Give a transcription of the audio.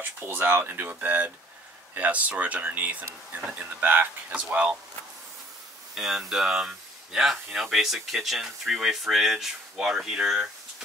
Pulls out into a bed. It has storage underneath and in the back as well. And yeah, you know, basic kitchen, three-way fridge, water heater.